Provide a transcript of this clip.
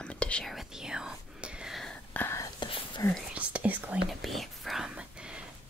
To share with you. The first is going to be from